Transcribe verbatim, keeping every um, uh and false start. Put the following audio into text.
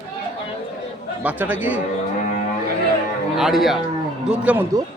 বাচ্চাটা কি আড়িয়া। দুধ কেমন দুধ?